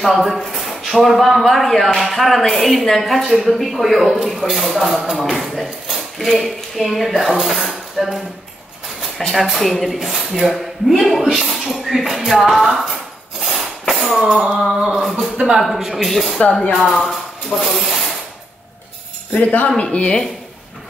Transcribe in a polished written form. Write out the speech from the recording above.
Aldık. Çorbam var ya, taranayı elimden kaçırdım. Bir koyu oldu, bir koyu oldu, anlatamam size. Bir de peynir de alın. Canım kaşar peyniri istiyor. Niye bu ışık çok kötü ya? Aa, bıktım artık şu ışıktan ya. Bakalım. Böyle daha mı iyi?